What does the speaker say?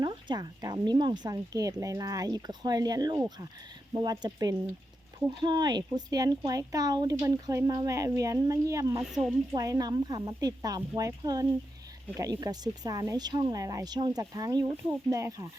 เนาะจ้ะก็มีหม้องสังเกตหลายๆ อยู่ก็ค่อยเรียนรู้ค่ะบ่ว่าจะเป็นผู้ฮ้อย ผู้เซียนควายเก่าที่เพิ่นเคยมาแวะเวียนมาเยี่ยมมาชมควายนำค่ะ มาติดตามควายเพิ่นแล้วก็อีกก็ศึกษาในช่องหลาย ๆ ช่องจากทาง YouTube แด่ค่ะ